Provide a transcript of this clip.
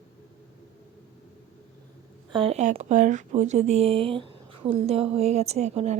আর একবার পুজো দিয়ে ফুল দেওয়া হয়ে গেছে, এখন আর।